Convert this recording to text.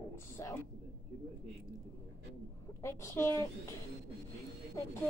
So I can't.